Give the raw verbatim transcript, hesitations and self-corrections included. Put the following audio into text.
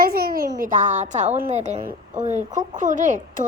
티비입니다. 자, 오늘은 우리 코코를 도